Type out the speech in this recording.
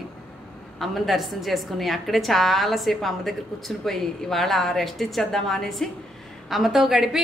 అమ్మని దర్శనం చేసుకుని అక్కడే చాలాసేపు అమ్మ దగ్గర కూర్చుని పోయి ఇవాళ రెస్ట్ ఇచ్చేద్దామా అనేసి అమ్మతో గడిపి.